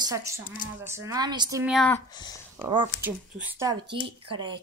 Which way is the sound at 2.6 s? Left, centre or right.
Centre.